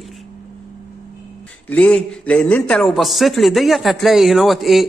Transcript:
ليه؟ لأن انت لو بصيت لديت هتلاقي هنا إيه؟